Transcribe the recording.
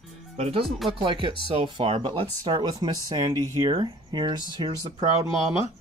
But it doesn't look like it so far. But let's start with Miss Sandy here. Here's the proud mama.